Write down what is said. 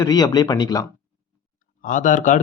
ரீ apply பண்ணிக்கலாம். Aadhaar card.